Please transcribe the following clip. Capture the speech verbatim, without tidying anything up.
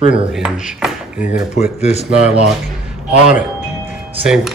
Printer hinge, and you're gonna put this nylock on it. Same.